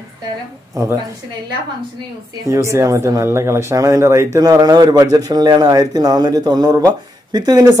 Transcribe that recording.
എല്ലാ ഫംഗ്ഷനും യൂസ് ചെയ്യാൻ പറ്റിയ നല്ല കളക്ഷനാണ്. ഇതിന്റെ റേറ്റ് എന്ന് പറയുന്നത് ഒരു ബഡ്ജറ്റ് ഫ്രണ്ട്ലിയാണ്, 1490 രൂപ. വിത്ത് ഇതിന്റെ.